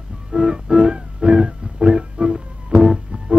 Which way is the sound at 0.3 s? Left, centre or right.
Right.